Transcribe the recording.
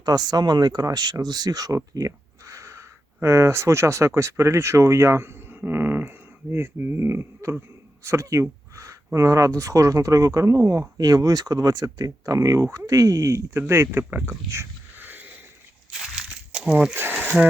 Та сама найкраща з усіх, що от є. Свого часу якось перелічував я сортів винограду, схожих на тройку Карнова, і близько 20. Там і Ухти, і т.д., і т.п. Коротше. От.